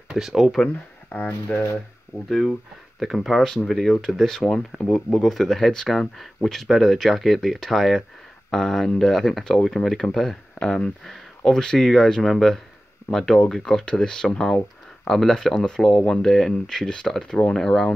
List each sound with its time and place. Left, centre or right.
0.1 s speech: centre
1.5 s speech: left
2.2 s speech: centre